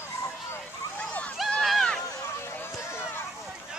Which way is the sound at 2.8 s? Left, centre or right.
Left.